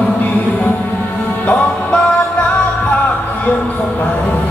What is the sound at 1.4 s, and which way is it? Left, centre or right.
Music, left.